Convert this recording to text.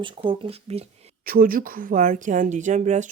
Korkmuş bir çocuk varken diyeceğim. Biraz.